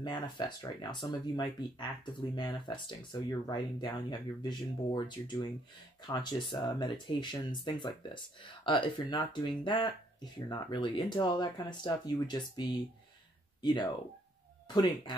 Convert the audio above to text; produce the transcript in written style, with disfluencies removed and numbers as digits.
Manifest right now. Some of you might be actively manifesting. So you're writing down, you have your vision boards, you're doing conscious meditations, things like this. If you're not doing that, if you're not really into all that kind of stuff, you would just be, you know, putting